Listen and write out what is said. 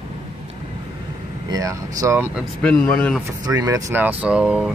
Yeah, so it's been running for 3 minutes now, so